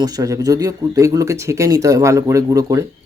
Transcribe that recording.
সমস্যা হয়ে যাবে। যদিও এগুলোকে ছেঁকে নিতে হয় ভালো করে গুঁড়ো করে।